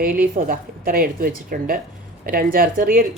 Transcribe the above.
Bay leaf ഇതാ ഇത്രയും എടുത്ത് വെച്ചിട്ടുണ്ട്. ഒരു 5-6 ചെറിയ